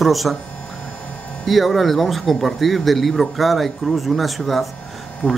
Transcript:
Hinestroza. Y ahora les vamos a compartir del libro Cara y Cruz de una Ciudad,